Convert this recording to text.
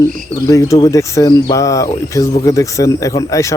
ইউটিউবে দেখছেন বা ফেসবুকে দেখছেন, এখন আইসা।